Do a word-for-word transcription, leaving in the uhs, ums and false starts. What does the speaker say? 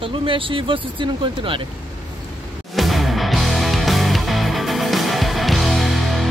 Lumea și vă susțin în continuare.